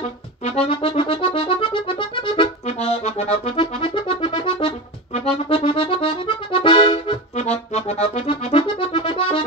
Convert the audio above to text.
(no speech)